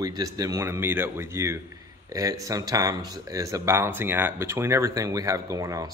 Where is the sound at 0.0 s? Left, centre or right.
Centre.